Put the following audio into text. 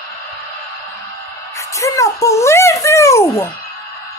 I cannot believe you!